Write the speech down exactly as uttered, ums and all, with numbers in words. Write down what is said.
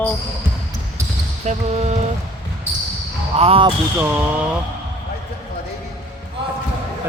세브. 아, 뭐죠.